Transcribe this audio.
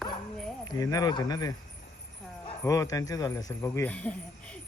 येणार होते ना ते? हो, त्यांचेच आले असेल, बघूया.